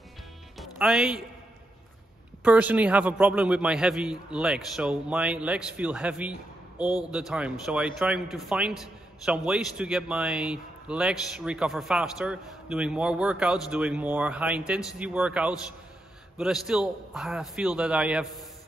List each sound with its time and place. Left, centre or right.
0.6 s speech: centre
2.4 s a man's voice: centre